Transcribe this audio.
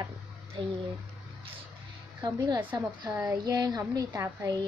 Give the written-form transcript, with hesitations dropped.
Thì không biết là sau một thời gian không đi tập thì.